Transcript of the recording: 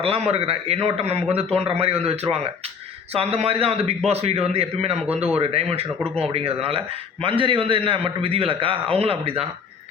வரலாமல் இருக்கிற எண்ணோட்டம் நமக்கு வந்து தோன்ற மாதிரி வந்து வச்சுருவாங்க. ஸோ அந்த மாதிரி தான் வந்து பிக் பாஸ் வீடு வந்து எப்பயுமே நமக்கு வந்து ஒரு டைமென்ஷனை கொடுக்கும். அப்படிங்கிறதுனால மஞ்சரி வந்து என்ன மட்டும் விதிவிலக்கா? அவங்களும் அப்படி தான்.